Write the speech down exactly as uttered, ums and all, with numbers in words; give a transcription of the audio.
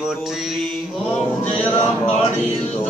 போற்றி. ஓம் ஜெயராம்பாடியில்.